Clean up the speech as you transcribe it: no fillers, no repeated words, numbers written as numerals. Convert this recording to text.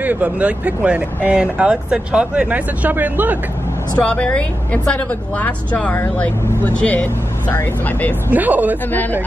Three of them. They're like, pick one. And Alex said chocolate, and I said strawberry, and look! Strawberry inside of a glass jar, like legit. Sorry, it's in my face. No, that's perfect. And then